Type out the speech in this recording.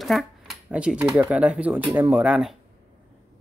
Khác. Anh chị chỉ việc ở đây, ví dụ anh chị đem mở ra này.